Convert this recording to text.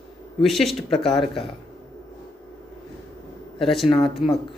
विशिष्ट प्रकार का रचनात्मक।